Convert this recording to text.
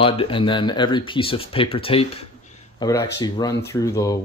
And then every piece of paper tape, I would actually run through the